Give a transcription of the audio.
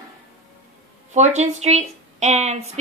Fortune Street and